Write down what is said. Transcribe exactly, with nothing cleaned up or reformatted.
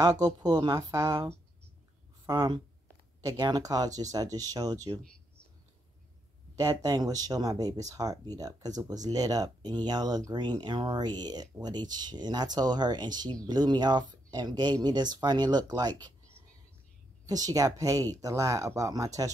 I'll go pull my file from the gynecologist I just showed you. That thing will show my baby's heartbeat up because it was lit up in yellow, green, and red. With each, and I told her, and she blew me off and gave me this funny look like, because she got paid to lie about my test.